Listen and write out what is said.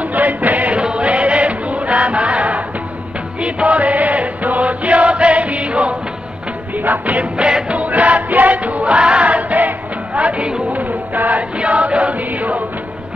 Entero eres una más, y por eso yo te digo, viva siempre tu gracia y tu arte, a ti nunca yo te olvido.